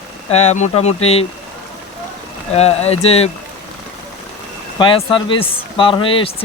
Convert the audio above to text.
মোটামুটি এই যে ফায়ার সার্ভিস পার হয়ে এসেছি।